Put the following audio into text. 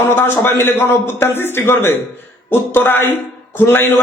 জনতা সবাই মিলে গণ অভ্যুত্থান সৃষ্টি করবে। উত্তরায় খুলনা।